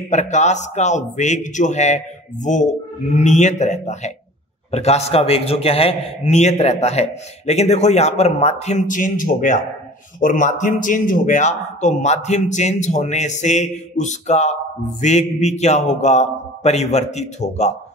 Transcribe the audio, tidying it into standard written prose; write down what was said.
प्रकाश का वेग जो है वो नियत रहता है। प्रकाश का वेग जो क्या है, नियत रहता है। लेकिन देखो यहां पर माध्यम चेंज हो गया, और माध्यम चेंज हो गया तो माध्यम चेंज होने से उसका वेग भी क्या होगा, परिवर्तित होगा।